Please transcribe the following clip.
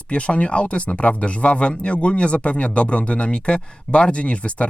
Przyspieszaniu auto jest naprawdę żwawe i ogólnie zapewnia dobrą dynamikę, bardziej niż wystarczającą.